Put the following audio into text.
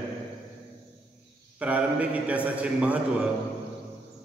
प्रारंभिक इतिहासाचे महत्त्व.